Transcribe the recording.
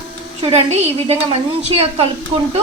చూడండి, ఈ విధంగా మంచిగా కలుపుకుంటూ.